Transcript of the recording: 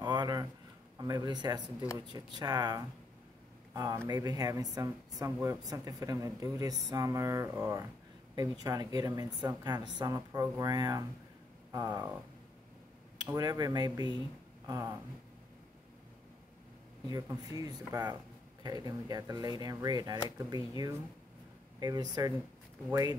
Order, or maybe this has to do with your child. Maybe having something for them to do this summer, or maybe trying to get them in some kind of summer program, whatever it may be, you're confused about. Okay, then we got the lady in red. Now that could be you. Maybe a certain way.